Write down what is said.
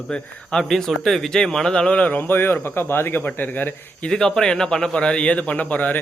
அப்படின்னு சொல்லிட்டு விஜய் மனதளவில் ரொம்பவே ஒரு பக்கம் பாதிக்கப்பட்டிருக்காரு. இதுக்கப்புறம் என்ன பண்ண போறாரு, ஏது பண்ண போறாரு?